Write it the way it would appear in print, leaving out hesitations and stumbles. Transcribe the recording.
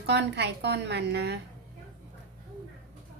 ก้อนใครก้อนมันนะ